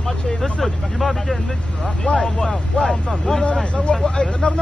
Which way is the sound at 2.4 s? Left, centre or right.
Centre.